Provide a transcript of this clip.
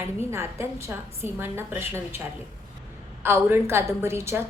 मानवी नात्यांच्या सीमांना प्रश्न विचारले. आवरण कादंबरीच्या.